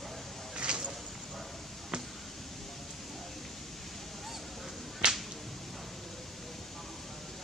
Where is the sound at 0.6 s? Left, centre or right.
Right.